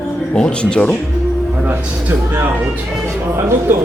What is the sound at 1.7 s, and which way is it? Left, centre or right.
A man's voice, right.